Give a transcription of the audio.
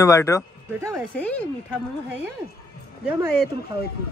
बांट रहे हो? बेटा वैसे ही मीठा मुंह है ये, ले मैं ये तुम खाओ इतनी।